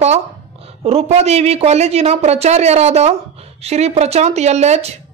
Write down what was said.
ರೂಪಾದೇವಿ ಕಾಲೇಜಿನ ಪ್ರಾಚಾರ್ಯರಾದ ಶ್ರೀ ಪ್ರಶಾಂತ್ LH.